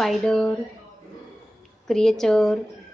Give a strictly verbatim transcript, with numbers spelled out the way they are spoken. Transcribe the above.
Spider, creature.